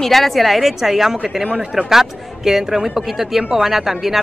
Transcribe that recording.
Mirar hacia la derecha, digamos que tenemos nuestro CAPS, que dentro de muy poquito tiempo van a también a